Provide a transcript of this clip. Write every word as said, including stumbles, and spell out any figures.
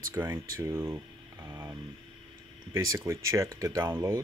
It's going to um, basically check the download.